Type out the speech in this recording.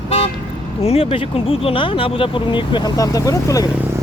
উনিও বেশিক্ষণ বুঝলো না, না বোঝার পর উনি একটু হালকা হালকা করে চলে গেলেন।